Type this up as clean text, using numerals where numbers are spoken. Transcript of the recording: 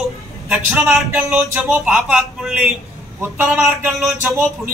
దక్షిణ మార్గంలోంచేమో పాపాత్ముల్ని, ఉత్తర మార్గంలోంచేమో పుణ్య.